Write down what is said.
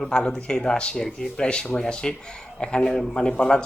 ভালো দেখেই তো আসি আর কি, প্রায় সময় আসি এখানে, মানে বলা।